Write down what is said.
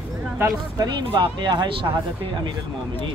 तल्ख़ तरीन वाक़या है शहादत अमीरुल मोमिनीन।